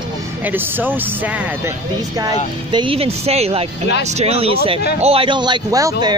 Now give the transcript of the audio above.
And it's so sad that these guys, they even say, like, an Australian say, "Oh, I don't like welfare."